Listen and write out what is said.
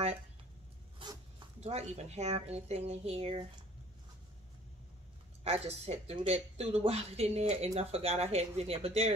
Do I even have anything in here? I just had threw the wallet in there and I forgot I had it in there. But there